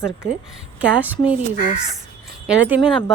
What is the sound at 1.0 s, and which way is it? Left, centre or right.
Speech, centre.